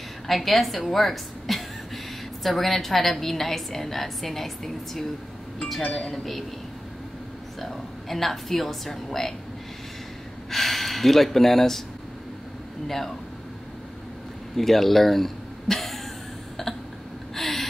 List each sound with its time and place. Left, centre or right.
0.3 s a woman's voice: centre
5.9 s a woman's voice: centre
6.1 s a woman's voice: centre
7.6 s a woman's voice: centre
10.5 s a woman's voice: centre
12.8 s a woman's voice: centre
14.6 s speech: centre
17.4 s snort: centre